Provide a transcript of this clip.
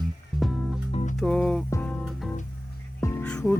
তো।